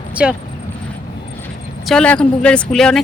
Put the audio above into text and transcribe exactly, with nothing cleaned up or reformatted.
চল চলো, এখন বুবলার স্কুলে অনেক।